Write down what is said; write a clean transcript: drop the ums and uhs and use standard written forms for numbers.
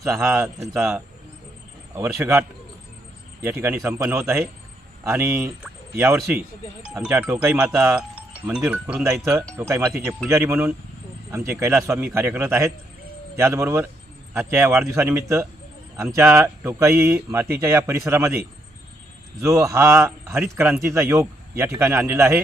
हा त्यांचा वर्षगाठ या ठिकाणी संपन्न होत आहे आणि यावर्षी आमच्या टोकाई माता मंदिर कुरुंदा इथं टोकाई मातेचे पुजारी म्हणून आमचे कैलासस्वामी कार्य करत आहेत. त्याचबरोबर आजच्या या वाढदिवसानिमित्त आमच्या टोकाई मातेच्या या परिसरामध्ये जो हा हरित क्रांतीचा योग या ठिकाणी आणलेला आहे.